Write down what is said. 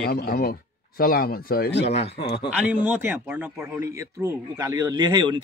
हाम्रो सलाम छ होइन। अनि म त्यहाँ पढ्न पठाउने यत्रो उकालो, यो त लेखै हो नि।